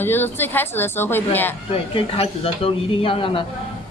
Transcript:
就是最开始的时候会偏。对，最开始的时候一定要让它。